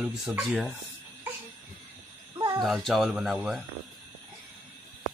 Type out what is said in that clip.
आलू की सब्जी है, दाल चावल बना हुआ है।